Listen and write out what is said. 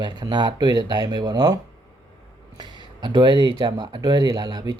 ခဏတွေ့တဲ့အတိုင်းပဲပေါ့နော်။အတွဲတွေကြမှာအတွဲတွေလာလာပြီး။